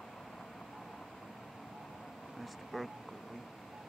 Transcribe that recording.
Mr. Berkeley.